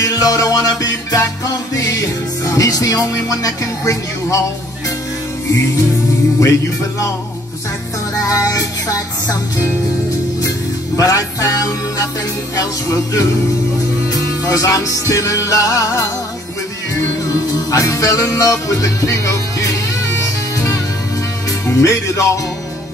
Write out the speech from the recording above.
Lord, I want to be back on the inside. He's the only one that can bring you home where you belong. 'Cause I thought I tried something new, but I found nothing else will do. 'Cause I'm still in love with you. I fell in love with the King of Kings, who made it all.